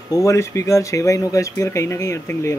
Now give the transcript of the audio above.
Over speaker 6x9 का speaker कहीं ना कहीं अर्थिंग ले।